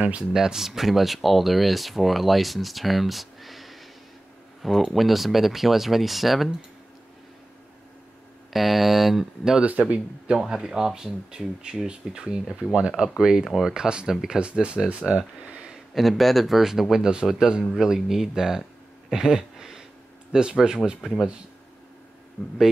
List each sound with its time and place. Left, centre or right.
0.3 s speech: centre
8.5 s speech: centre
9.6 s speech: right
10.4 s speech: centre
14.4 s speech: right
15.5 s a sound: centre
15.9 s speech: centre
19.0 s a sound: centre
20.3 s speech: centre